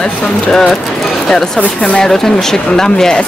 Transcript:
ist. Und ja, das habe ich per Mail dorthin geschickt und da haben wir ja